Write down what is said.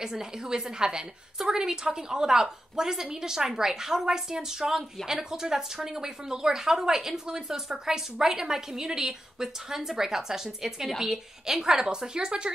who is in heaven. So we're going to be talking all about what does it mean to shine bright? How do I stand strong in a culture that's turning away from the Lord? How do I influence those for Christ right in my community with tons of breakout sessions? It's going to be incredible. So here's what you're